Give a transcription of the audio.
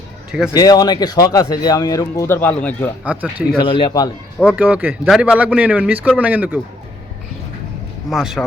ঠিক আছে। যে অনেকে শখ আছে যে আমি এরকম কবুতর পালুম এক জোড়া। আচ্ছা, ঠিক আছে। ইনশাআল্লাহ লিয়া পালেন। ওকে ওকে, যারই ভালো লাগবে নিয়ে নেবেন, মিস করবেন না কিন্তু কেউ। মাশাআল্লাহ।